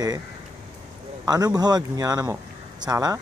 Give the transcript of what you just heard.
అనుభవ జ్ఞానము చాలా.